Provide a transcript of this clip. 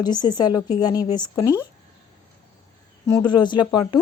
సీసాలోకి కానీ వేసుకుని 3 రోజుల పాటు.